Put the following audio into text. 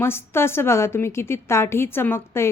मस्त असं बघा तुम्ही किती ताटही चमकतंय.